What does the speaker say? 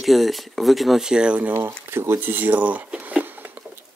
Выкинуть я у него прикватизировал.